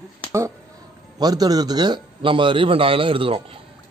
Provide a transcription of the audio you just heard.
வறுத்து எடுக்கிறதுக்கு நம்ம ரீஃபண்ட் ஆயிலாக எடுத்துக்கிறோம்.